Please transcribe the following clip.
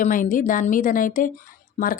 ఏమైంది దాని మీదనైతే మరక.